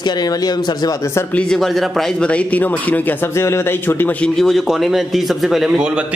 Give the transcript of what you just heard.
क्या रहने वाली है, हम सर से बात करें। सर प्लीज एक बार जरा प्राइस बताइए तीनों मशीनों की। सबसे पहले बताइए छोटी मशीन की, वो जो कोने में थी सबसे पहले हमने गोल बत्ती।